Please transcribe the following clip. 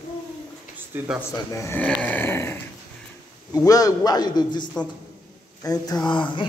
Stay that side. Why you the distant? Enter.